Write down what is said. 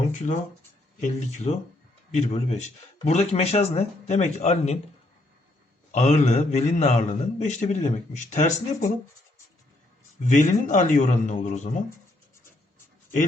10 kilo, 50 kilo, 1 bölü 5. Buradaki meşaz ne? Demek ki Ali'nin ağırlığı Veli'nin ağırlığının 5'te 1'i demekmiş. Tersini yapalım. Veli'nin Ali oranı ne olur o zaman?